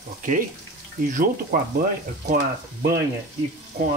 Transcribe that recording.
Ok? E junto com a banha e com